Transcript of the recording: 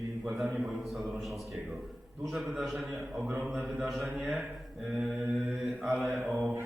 Władzami województwa dolnośląskiego. Duże wydarzenie, ogromne wydarzenie, ale o